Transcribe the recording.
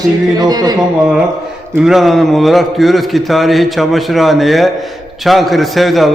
TV.com olarak, Ümran Hanım olarak diyoruz ki tarihi çamaşırhaneye Çankırı Sevdalı.